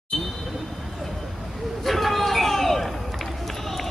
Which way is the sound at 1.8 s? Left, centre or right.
Centre.